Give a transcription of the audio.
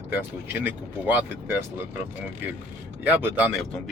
Теслу, чи не купувати Теслу електроавтомобіль. Я би даний автомобіль.